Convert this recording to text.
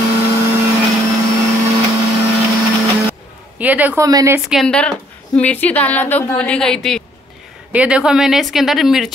ये देखो मैंने इसके अंदर मिर्ची डालना तो भूल ही गई थी। ये देखो मैंने इसके अंदर मिर्ची।